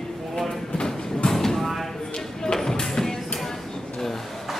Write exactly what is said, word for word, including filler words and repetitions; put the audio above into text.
Four, five. Yeah.